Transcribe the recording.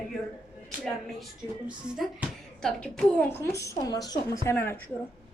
Görüntülenme istiyorum sizden. Tabii ki bu honkumuz olmazsa olmaz. Hemen açıyorum.